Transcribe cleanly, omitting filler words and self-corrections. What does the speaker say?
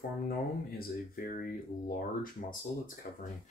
Gnome is a very large muscle that's covering